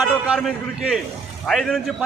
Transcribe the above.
auto కార్మికులకి 5 నుంచి